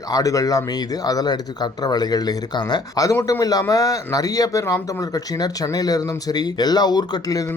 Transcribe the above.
ஆடுகள்லாம் மேயுது. அதெல்லாம் எடுத்து கட்டுற வேலைகள்ல இருக்காங்க. அது மட்டும் இல்லாம நிறைய பேர் நாம் தமிழர் கட்சியினர் சென்னையில இருந்தும் சரி எல்லா ஊர்க்கட்டிலிருந்துமே.